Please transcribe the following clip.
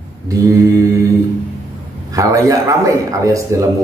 Di halayak ramai alias dalam.